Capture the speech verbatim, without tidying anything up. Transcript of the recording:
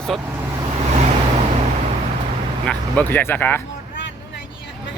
สดนะเบิ้งขยายสาขา หมดร้านนู้นนะเฮีย